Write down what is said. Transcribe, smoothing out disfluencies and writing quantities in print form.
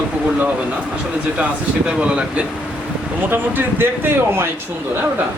গল্প করলে হবে না, আসলে যেটা আছে সেটাই বলা লাগবে। তো মোটামুটি দেখতেই অমায়িক সুন্দর, হ্যাঁ ওটা।